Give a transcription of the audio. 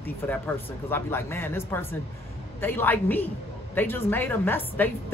For that person, because I'd be like, man, this person, they like me. They just made a mess. They